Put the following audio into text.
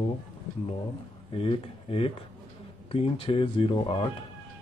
29113608।